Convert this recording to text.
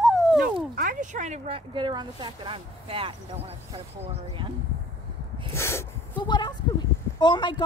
No, I'm just trying to get around the fact that I'm fat and don't want to try to pull her again. But what else could we? Oh my god.